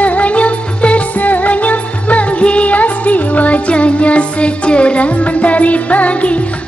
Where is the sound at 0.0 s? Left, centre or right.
Left.